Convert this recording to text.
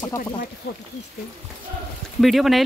पका पका। वीडियो बनाए।